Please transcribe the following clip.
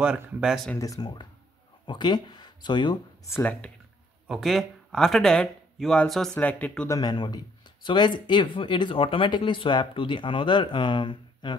Work best in this mode. Okay, so you select it. Okay, after that you also select it to the manually. So guys, if it is automatically swapped to the another